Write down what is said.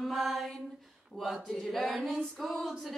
Mine. What did you learn in school today?